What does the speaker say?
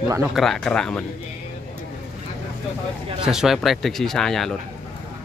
Mulakno kerak-kerak men. Sesuai prediksi saya, lur.